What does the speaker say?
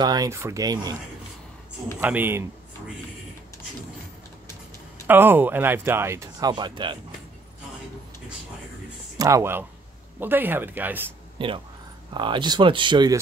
Designed for gaming. I mean, oh, and I've died. How about that? Ah, well. Well, there you have it, guys. You know, I just wanted to show you this.